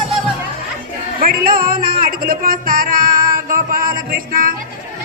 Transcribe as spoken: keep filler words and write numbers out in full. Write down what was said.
బడిలో నా అటుకులు పోస్తారా గోపాలకృష్ణ.